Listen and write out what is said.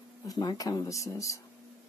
of my canvases.